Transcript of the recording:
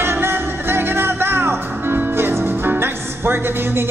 And then taking a bow. It's nice work if you can.